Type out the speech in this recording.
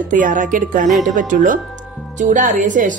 തയ്യാറാക്കി എടുക്കാനായിട്ട് പറ്റുള്ളൂ. ചൂടാറിയ ശേഷം